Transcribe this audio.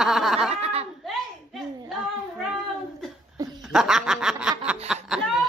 Hey, long round. Long.